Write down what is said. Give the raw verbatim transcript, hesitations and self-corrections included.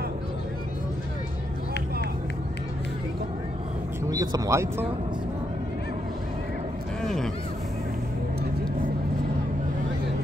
Can we get some lights on? Dang.